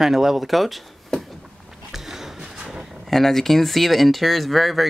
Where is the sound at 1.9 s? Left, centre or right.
Centre.